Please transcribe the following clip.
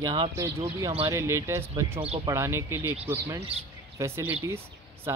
यहाँ पे जो भी हमारे लेटेस्ट बच्चों को पढ़ाने के लिए इक्विपमेंट्स, फैसिलिटीज़।